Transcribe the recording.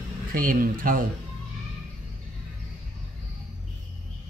Thiềm thừ.